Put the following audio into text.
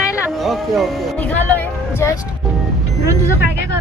Okay okay. निघालोय just. म्हणून तुझं काय काय?